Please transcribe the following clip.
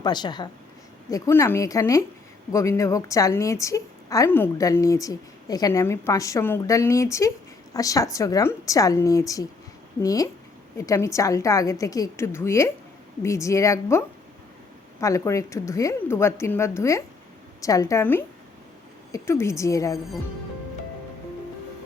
সাহা। দেখুন, আমি এখানে গোবিন্দভোগ চাল নিয়েছি আর মুগ ডাল নিয়েছি। এখানে আমি 500 মুগ ডাল নিয়েছি আর 700 গ্রাম চাল নিয়েছি। নিয়ে এটা আমি চালটা আগে থেকে একটু ধুয়ে ভিজিয়ে রাখবো। ভালো করে একটু ধুয়ে, দুবার তিনবার ধুয়ে চালটা আমি একটু ভিজিয়ে রাখবো।